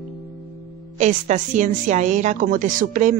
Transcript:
Esta ciencia era como de suprema